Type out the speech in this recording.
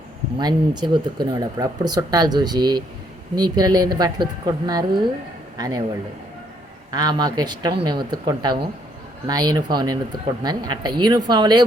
మంచిగా ఉతుక్కునేవాళ్ళు. అప్పుడు చుట్టాలు చూసి నీ పిల్లలు ఏంది బట్టలు ఉతుక్కుంటున్నారు అనేవాళ్ళు. మాకు ఇష్టం, మేము ఉతుక్కుంటాము, నా యూనిఫామ్ నేను ఉతుక్కుంటున్నాను. అట్ట యూనిఫామ్లే.